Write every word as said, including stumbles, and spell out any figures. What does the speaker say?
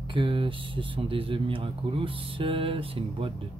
Que ce sont des œufs Miraculous, c'est une boîte de